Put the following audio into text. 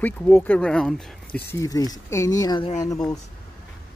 Quick walk around to see if there's any other animals.